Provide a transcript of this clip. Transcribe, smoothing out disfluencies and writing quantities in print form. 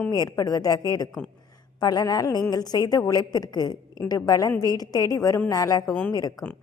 ஏற்படுவதாக இருக்கும். பல நாள் நீங்கள் செய்த உழைப்பிற்கு இன்று பலன் வீடு தேடி வரும் நாளாகவும் இருக்கும்.